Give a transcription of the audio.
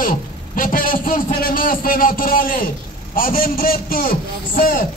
De pe resursele noastre naturale. Avem dreptul să